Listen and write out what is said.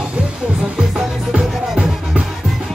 Atentos, aquí está listo y preparado.